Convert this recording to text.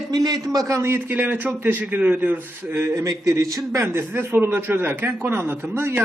Milli Eğitim Bakanlığı yetkililerine çok teşekkür ediyoruz emekleri için. Ben de size soruları çözerken konu anlatımını